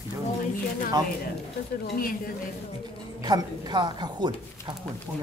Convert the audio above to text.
罗文轩啊，这是罗文轩没错。较粉，较粉。